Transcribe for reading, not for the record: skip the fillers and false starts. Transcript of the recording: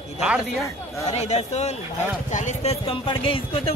फाड़ दिया। अरे इधर सुन भाई, 40 पेज कम पड़ गई इसको तो।